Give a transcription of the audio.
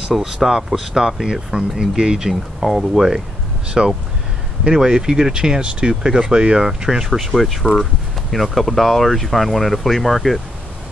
Little stop was stopping it from engaging all the way. So anyway, if you get a chance to pick up a transfer switch for, you know, a couple dollars, you find one at a flea market,